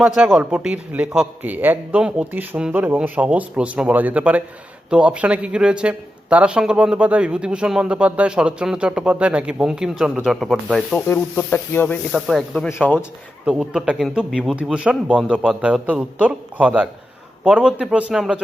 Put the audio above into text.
মাচা গল্পটির লেখককে? একদম অতি সুন্দর এবং সহজ প্রশ্ন বলা যেতে পারে। তো অপশানে কি কি রয়েছে? তারাশঙ্কর বন্দ্যোপাধ্যায়, বিভূতিভূষণ বন্দ্যোপাধ্যায়, শরৎচন্দ্র চট্টোপাধ্যায় নাকি বঙ্কিমচন্দ্র চট্টোপাধ্যায়? তো এর উত্তরটা কী হবে? এটা তো একদমই সহজ। তো উত্তরটা কিন্তু বিভূতিভূষণ বন্দ্যোপাধ্যায়, অর্থাৎ উত্তর খদাগ। পরবর্তী প্রশ্নে আমরা